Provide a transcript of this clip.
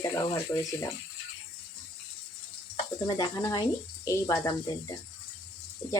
ব্যবহার করেছিলাম, প্রথমে দেখানো হয়নি এই বাদাম তেলটা। এই যে।